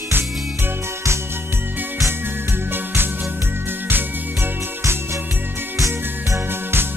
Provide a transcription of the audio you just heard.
(no speech)